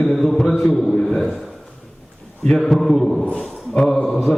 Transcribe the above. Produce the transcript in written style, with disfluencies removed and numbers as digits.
Не допрацьовуєте як прокурор. А за